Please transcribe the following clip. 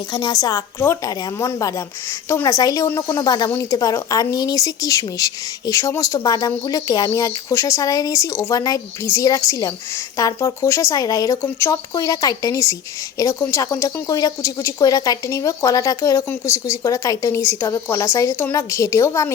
এখানে আছে আখরোট আর এমন বাদাম, তোমরা চাইলে অন্য কোনো বাদামও নিতে পারো। আর নিয়ে নিয়েছি কিশমিশ। এই সমস্ত বাদামগুলোকে আমি আগে খোসা ছাড়াই নিয়েছি, ওভারনাইট ভিজিয়ে রাখছিলাম। তারপর খোসা ছাড়া এরকম চপ কইরা কাইটটা নিছি, এরকম চাকন চাকন কইরা কুচি কুচি কইরা কাইটটা নিবে। কলাটাকেও এরকম কুচি কুচি করে কাইটটা নিয়েছি। তবে কলা চাইলে তোমরা ঘেটেও বা।